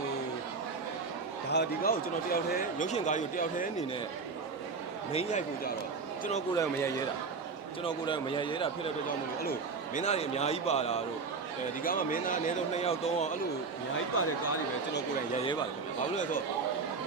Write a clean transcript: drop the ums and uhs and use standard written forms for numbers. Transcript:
ဒါဒီကားကိုကျွန်တော်တယောက်တည်းရုပ်ရှင်ကားကြီးကိုတယောက်တည်းအနေနဲ့ main ရိုက်ဖို့ကြတော့ကျွန်တော်ကိုယ်တိုင်မရိုက်ရဲတာကျွန်တော်ကိုယ်တိုင်မရိုက်ရဲတာဖြစ်တဲ့အတွက်ကြောင့်မလို့အဲ့လိုမင်းသားတွေအများကြီးပါတာတို့အဲဒီကားမှာမင်းသားအနည်းဆုံး2ယောက်3ယောက်အဲ့လိုအများကြီးပါတဲ့ကားတွေပဲကျွန်တော်ကိုယ်တိုင်ရိုက်ရဲပါတယ်ခင်ဗျာ။ဘာလို့လဲဆိုတော့